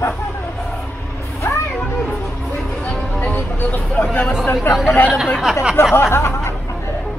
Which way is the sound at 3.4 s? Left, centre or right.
Left.